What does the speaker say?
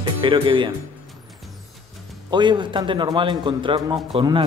Espero que bien. Hoy es bastante normal encontrarnos con una